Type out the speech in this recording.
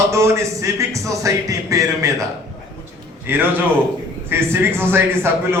Adoni civic society పేరు మీద ఈరోజు సివిక్ సొసైటీ సభ్యులు.